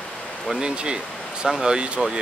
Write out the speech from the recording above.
稳定器3合1作业。